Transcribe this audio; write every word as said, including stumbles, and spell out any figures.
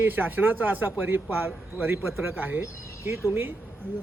शासनाचा असा परिपा परिपत्रक आहे की तुम्ही.